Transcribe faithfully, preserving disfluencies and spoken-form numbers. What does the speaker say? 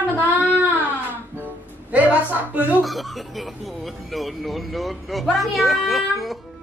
Madam. Eh, bahasa apa tu? No, no, no, no. Barang yang.